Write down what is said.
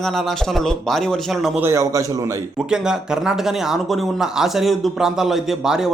రాష్ట్రాలలో భారీ వర్షాలు నమోదయ్యే అవకాశాలు ఉన్నాయి. ముఖ్యంగా కర్ణాటకని ఆనుకొని ఉన్న ఆ సరిహద్దు ప్రాంతాల్లో అయితే భారీ